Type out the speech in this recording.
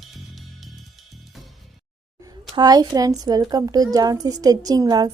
Hi friends, welcome to Jhansi stitching vlogs.